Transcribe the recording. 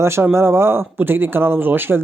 Arkadaşlar merhaba. Bu teknik kanalımıza hoş geldiniz.